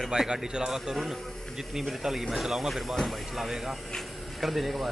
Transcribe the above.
फिर भाई गाड़ी चलाओगा तरुण, जितनी भी चलेगी मैं चलाऊंगा, फिर बाद में भाई चलावेगा। कर दे एक बार।